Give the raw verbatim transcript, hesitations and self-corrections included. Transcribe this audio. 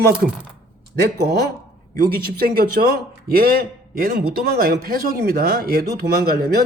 이만큼 내 거. 여기 집 생겼죠? 얘 얘는 못 도망가요. 이건 폐석입니다. 얘도 도망가려면.